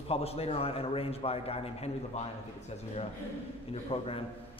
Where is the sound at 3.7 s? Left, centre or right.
Left.